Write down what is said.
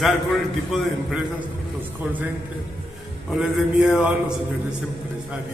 Con el tipo de empresas, con los call centers, no les dé miedo a los señores empresarios.